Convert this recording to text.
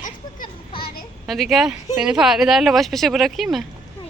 Aç bakalım fare. Hadi gel. Seni farelerle baş başa bırakayım mı?